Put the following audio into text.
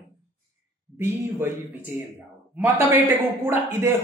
BY Vijayendra ಅವರು. ಮತಬೇಟೆಗೂ ಕೂಡ ಇದೇ.